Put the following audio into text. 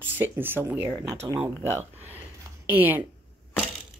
Sitting somewhere not too long ago. And